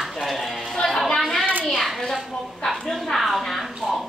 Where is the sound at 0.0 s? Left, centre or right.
Centre.